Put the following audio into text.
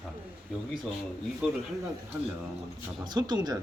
여기서 이거를 하려고 하면 봐봐, 손동작.